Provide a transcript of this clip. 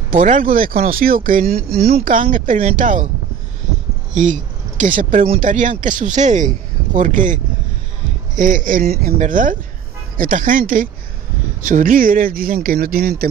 Por algo desconocido que nunca han experimentado y que se preguntarían qué sucede, porque en verdad esta gente, sus líderes dicen que no tienen temor.